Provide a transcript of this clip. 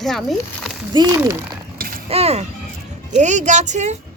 আমি দিইনি। হ্যাঁ, এই গাছে।